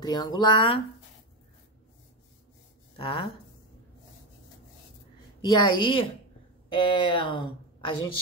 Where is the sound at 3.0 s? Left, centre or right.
Left.